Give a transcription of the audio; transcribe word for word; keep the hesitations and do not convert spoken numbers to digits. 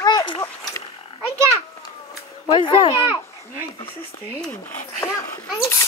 Wait, what? What is that? What is that? Wait, this is thing. No, I